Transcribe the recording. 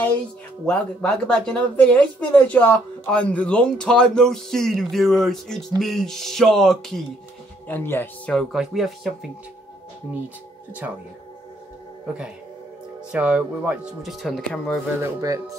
Welcome back to another video. It's Villager, and long time no seen, viewers. It's me, Sharkey. And yes, so guys, we have something we need to tell you. Okay, so we'll just turn the camera over a little bit.